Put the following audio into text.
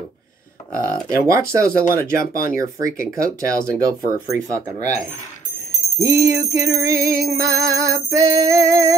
And watch those that want to jump on your freaking coattails and go for a free fucking ride. You can ring my bell.